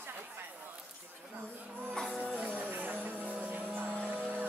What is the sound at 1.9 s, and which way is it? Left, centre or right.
Music, centre.